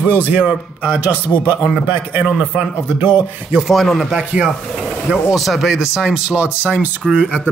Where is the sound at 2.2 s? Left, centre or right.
Right.